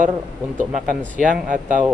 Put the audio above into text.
Untuk makan siang atau